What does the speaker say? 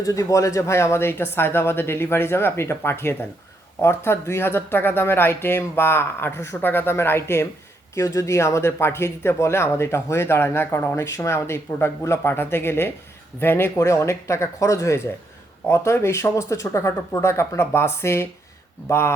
যদি বলে যে ভাই আমাদের এটা সায়দাবাদে ডেলিভারি যাবে, আপনি এটা পাঠিয়ে দেন, অর্থাৎ 2000 টাকা দামের আইটেম বা 1800 টাকা দামের আইটেম কেউ যদি আমাদের পাঠিয়ে দিতে বলে, আমাদের এটা হয়ে দাঁড়ায় না। কারণ অনেক সময় আমাদের এই প্রোডাক্টগুলো পাঠাতে গেলে ভ্যানে করে অনেক টাকা খরচ হয়ে যায়। অতএব এই সমস্ত ছোটোখাটো প্রোডাক্ট আপনারা বাসে বা